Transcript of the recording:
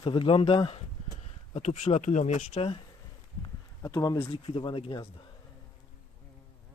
To wygląda. A tu przylatują jeszcze. A tu mamy zlikwidowane gniazdo.